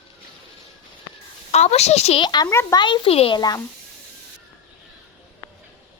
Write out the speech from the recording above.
অবশেষে আমরা বাড়ি ফিরে এলাম।